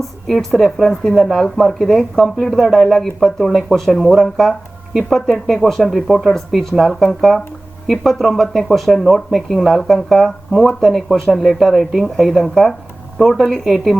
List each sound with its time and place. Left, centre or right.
0.3 s speech: centre